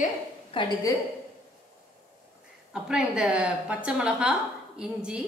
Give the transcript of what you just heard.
கடுகு, அப்புறம் இந்த பச்சை மிளகா, இஞ்சி.